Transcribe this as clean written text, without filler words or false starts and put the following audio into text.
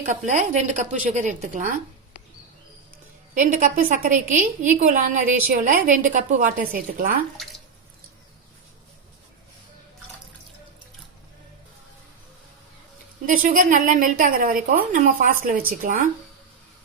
கப்பில் 2 cup sugar எடுத்துக்கலாம். 2 cup சர்க்கரைக்கு ஈக்குவலான ரேஷியோவில் 2 கப்பு வாட்டர் சேர்த்துக்கலாம். இந்த சுகர் நல்லா மெல்ட் ஆகிற வரைக்கும் நம்ம ஃபாஸ்டில் வச்சுக்கலாம்.